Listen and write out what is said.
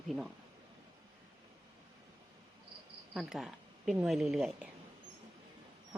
พี่น้อง มันก็เป็นหน่วยเรื่อยๆ